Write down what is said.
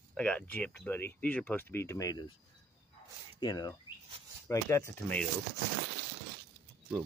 I got gypped, buddy. These are supposed to be tomatoes. You know, like that's a tomato. Little